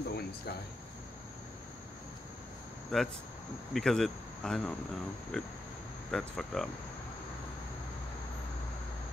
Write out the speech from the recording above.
In the sky. That's because it, I don't know. That's fucked up.